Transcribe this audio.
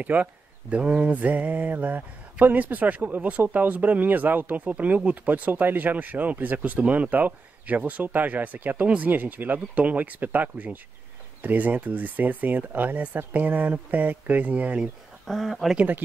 Aqui, ó. Donzela. Falando nisso, pessoal, acho que eu vou soltar os braminhas lá. O Tom falou pra mim, o Guto, pode soltar eles já no chão, pra eles acostumando e tal. Já vou soltar já. Essa aqui é a Tomzinha, gente. Veio lá do Tom. Olha que espetáculo, gente. 360. Olha essa pena no pé, coisinha linda. Ah, olha quem tá aqui.